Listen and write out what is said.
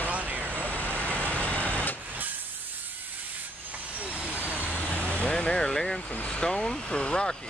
And they're laying some stone for Rocky.